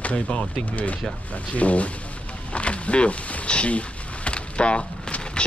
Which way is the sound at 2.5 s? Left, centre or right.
Left.